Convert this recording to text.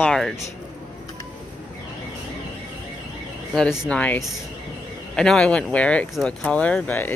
Large. That is nice. I know I wouldn't wear it because of the color, but